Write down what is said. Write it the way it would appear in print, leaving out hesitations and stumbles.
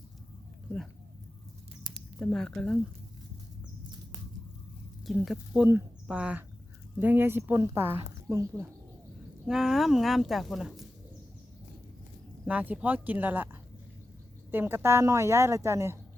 พุ่นน่ะ แต่หมากกำลัง กินกับป่นปลา แลงยายสิป่นปลา เบิ่งพุ่นน่ะ งามงามจ้ะพุ่นน่ะ น่าสิพอกินแล้วล่ะ เต็มกะต่าน้อยยายแล้วจ้ะเนี่ย